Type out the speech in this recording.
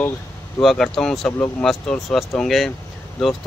दुआ करता हूँ सब लोग मस्त और स्वस्थ होंगे। दोस्तों।